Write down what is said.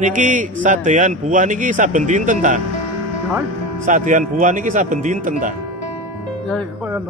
Niki sadean buah niki saben dinten ta? Sadean buah niki saben dinten ta? Ya.